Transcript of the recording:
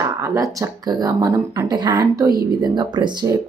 చాలా చక్కగా మనం అంటే హ్యాండ్తో ఈ విధంగా ప్రెస్ చేయకుండా.